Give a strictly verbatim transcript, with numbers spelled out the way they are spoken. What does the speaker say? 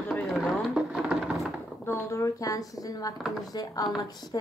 Dolduruyorum. Doldururken sizin vaktinizi almak istemiyorum.